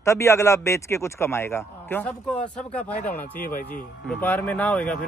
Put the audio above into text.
तभी अगला बेच के कुछ कमाएगा। क्यों? सबको सबका फायदा होना चाहिए भाई जी, व्यापार में ना होएगा फिर।